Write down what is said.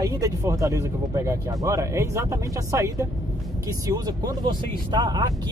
Saída de Fortaleza que eu vou pegar aqui agora é exatamente a saída que se usa quando você está aqui.